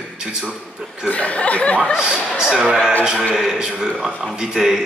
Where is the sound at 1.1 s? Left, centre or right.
Left.